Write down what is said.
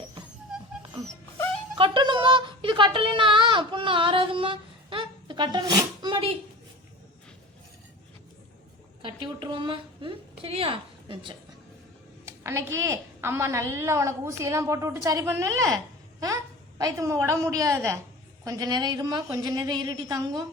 கட்டணுமா? இது கட்டலைன்னா புண்ணு ஆறாதும்மா. இது கட்டணுமா? அம்மாடி, கட்டி விட்டுருவோம்மா. ம், சரியா? ம், சரி. அன்னைக்கு அம்மா நல்லா உனக்கு ஊசியெல்லாம் போட்டு விட்டு சரி பண்ணல. ஆ, வயிற்று உடம்பு முடியாத. கொஞ்ச நேரம் இருமா, கொஞ்ச நேரம் இருட்டி தங்கும்.